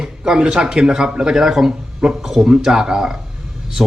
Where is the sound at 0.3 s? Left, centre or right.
Centre.